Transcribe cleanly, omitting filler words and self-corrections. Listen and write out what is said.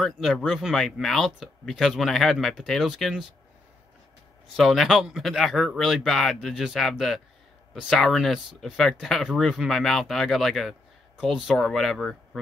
The roof of my mouth because when I had my potato skins. So now that hurt really bad to just have the sourness affect that roof of my mouth. Now I got like a cold sore or whatever.